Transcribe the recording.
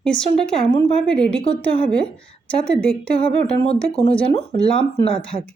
মিশ্রণটাকে এমনভাবে রেডি করতে হবে যাতে দেখতে হবে ওটার মধ্যে কোনো যেন লাম্প না থাকে।